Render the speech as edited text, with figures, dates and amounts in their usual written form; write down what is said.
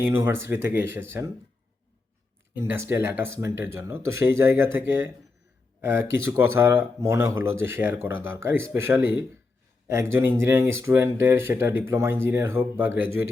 University থেকে এসেছেন industrial অ্যাটাচমেন্টের জন্য। তো সেই জায়গা থেকে কিছু কথা মনে হলো যে শেয়ার করা দরকার। স্পেশালি একজন ইঞ্জিনিয়ারিং স্টুডেন্টের, সেটা ডিপ্লোমা ইঞ্জিনিয়ার হোক বা গ্র্যাজুয়েট।